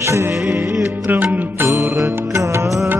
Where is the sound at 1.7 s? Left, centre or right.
Right.